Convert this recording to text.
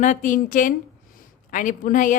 पुन्हा 3 चेन आणि पुन्हा या.